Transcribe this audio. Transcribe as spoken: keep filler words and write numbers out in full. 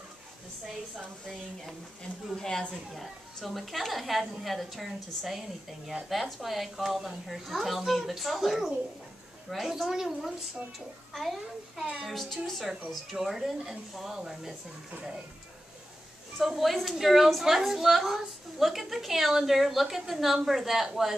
To say something and, and who hasn't yet. So McKenna hadn't had a turn to say anything yet. That's why I called on her to tell me the color. Two? Right? There's only one circle. I don't have. There's two circles. Jordan and Paul are missing today. So boys and girls, let's look, look at the calendar, look at the number that was.